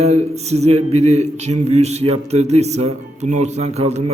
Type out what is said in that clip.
Eğer size biri cin büyüsü yaptırdıysa bunu ortadan kaldırmak